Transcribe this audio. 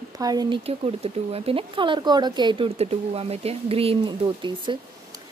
പഴനിക്കൊക്കെ കൊടുത്തിട്ട് പോകാൻ, പിന്നെ കളർ കോഡൊക്കെ ആയിട്ട് കൊടുത്തിട്ട് പോകാൻ പറ്റിയ ഗ്രീൻ ധോത്തീസ്.